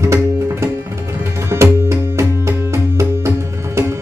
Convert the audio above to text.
(no speech)